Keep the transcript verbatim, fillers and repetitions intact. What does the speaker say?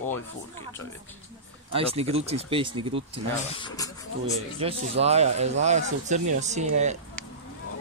Oj, furke, čovječe. Ice Nigrutin, Space Nigrutin. Evo, tu je, gdje si Zaja? E, Zaja se ucrnio, sine.